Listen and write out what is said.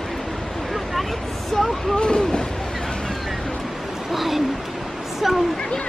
Oh my god, it's so cold. I'm so.